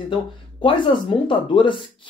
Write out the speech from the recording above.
Então, quais as montadoras